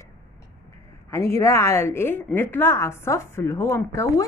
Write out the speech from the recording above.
هنيجي بقى على الايه، نطلع على الصف اللي هو مكون.